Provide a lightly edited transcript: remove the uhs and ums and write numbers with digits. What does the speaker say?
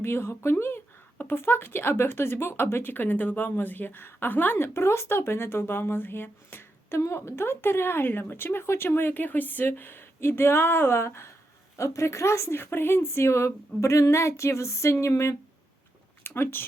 Білого коні, а по факті, аби хтось був, аби тільки не долбав мозги. А головне, просто аби не долбав мозги. Тому давайте реально, чи ми хочемо якихось ідеала, прекрасних принців, брюнетів з синіми очима.